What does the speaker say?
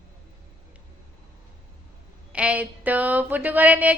এই তো পুটু করে নিয়ে।